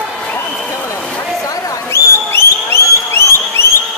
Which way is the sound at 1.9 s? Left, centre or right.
Left.